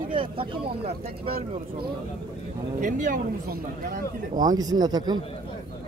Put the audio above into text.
Bir de takım onlar. Tek vermiyoruz onları. Kendi yavrumuz onlar. Garantili. O hangisinde takım?